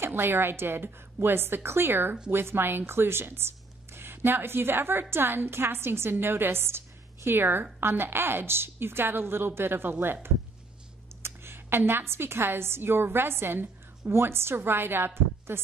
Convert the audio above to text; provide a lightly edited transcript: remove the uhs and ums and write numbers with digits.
Second layer I did was the clear with my inclusions. Now, if you've ever done castings and noticed here on the edge, you've got a little bit of a lip. And that's because your resin wants to ride up the